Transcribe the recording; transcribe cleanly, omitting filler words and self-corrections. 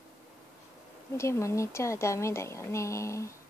でも寝ちゃダメだよね。